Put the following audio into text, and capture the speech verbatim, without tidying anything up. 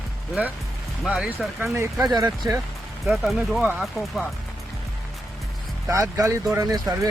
એટલે મારી સરકારને એક જ અરજ છે કે તમે જુઓ, આખો પાક તાત્કાલિક ધોરણે સર્વે.